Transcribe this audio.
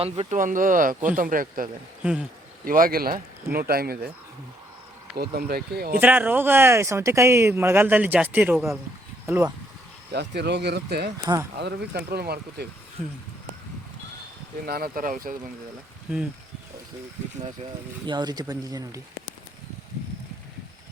ಒಂದ್ ಬಿಟ್ಟು ಒಂದು ಕೊತ್ತಂಬರಿ ಹಾಕ್ತಾ ಇದ್ದೇನೆ. ಇವಾಗಿಲ್ಲ, ಇನ್ನೂ ಟೈಮ್ ಇದೆ. ಕೊತ್ತಂಬರಿ ಹಾಕಿ. ಈ ಥರ ರೋಗ ಸೌತೆಕಾಯಿ ಮಳೆಗಾಲದಲ್ಲಿ ಜಾಸ್ತಿ ರೋಗ ಅಲ್ವಾ? ಜಾಸ್ತಿ ರೋಗ ಇರುತ್ತೆ. ಆದ್ರೂ ಬಿ ಕಂಟ್ರೋಲ್ ಮಾಡ್ಕೋತೀವಿ. ಈಗ ನಾನಾ ಥರ ಔಷಧ ಬಂದಿದೆಯಲ್ಲ, ಔಷಧಿ, ಕೀಟನಾಶಕ ಅದು. ಯಾವ ರೀತಿ ಬಂದಿದೆ ನೋಡಿ.